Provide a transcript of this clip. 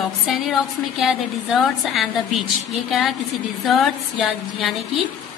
Sandy rocks में क्या है? The deserts and the beach. ये क्या है? किसी डिजर्ट्स या यानी कि